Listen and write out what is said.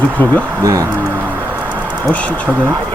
프롭이야? 네. 어씨, 잘 되네.